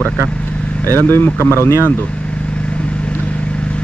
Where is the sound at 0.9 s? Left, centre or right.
Left.